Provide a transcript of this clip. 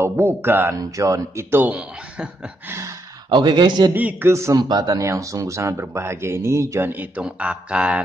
Bukan John Itung. Oke guys ya, di kesempatan yang sungguh sangat berbahagia ini John Itung akan